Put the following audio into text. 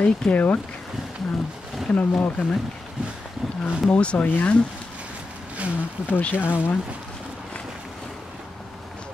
Ikewak, kinoomawakanak, mawisoian, otoci-awan.